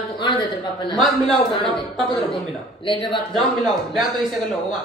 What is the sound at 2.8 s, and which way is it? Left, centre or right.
Speech, left.